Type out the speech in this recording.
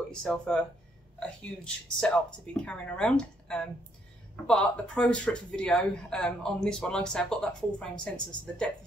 Got yourself a huge setup to be carrying around. But the pros for it for video on this one, like I say, I've got that full frame sensor, so the depth of